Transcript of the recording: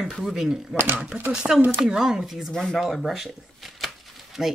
Improving and whatnot, but there's still nothing wrong with these $1 brushes.